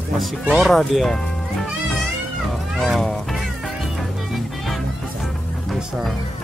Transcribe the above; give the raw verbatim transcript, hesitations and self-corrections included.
Passiflora dia. Oh, oh. Bisa.